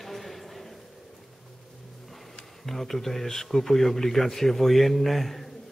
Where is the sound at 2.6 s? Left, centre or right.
Centre.